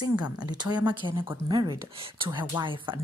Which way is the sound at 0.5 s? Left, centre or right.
Centre.